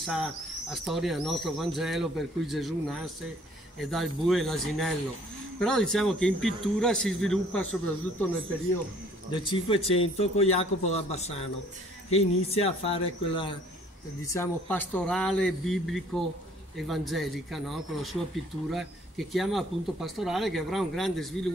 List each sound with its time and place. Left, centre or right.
0.0 s speech: centre
9.3 s a man's voice: centre